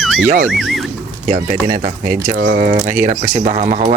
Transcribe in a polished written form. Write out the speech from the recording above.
Yon. Yon, pwede na to. Medyo mahirap kasi baka makawala.